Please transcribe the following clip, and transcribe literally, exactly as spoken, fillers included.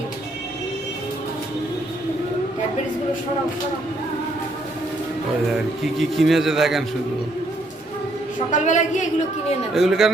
ক্যাডবেরিজগুলো সরাও সরাও। ওই দেখেন কি কি কিনেছে দেখেন শুধু। সকালবেলা গিয়ে এগুলো কিনে এনেছে। এগুলো কেন?